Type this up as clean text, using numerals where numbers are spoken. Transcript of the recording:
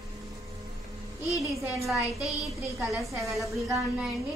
ఈ డిజైన్లో అయితే ఈ 3 కలర్స్ అవైలబుల్గా ఉన్నాయండి.